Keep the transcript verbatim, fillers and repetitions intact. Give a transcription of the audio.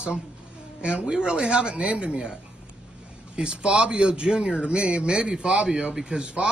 And we really haven't named him yet. He's Fabio Junior to me, maybe Fabio, because Fabio.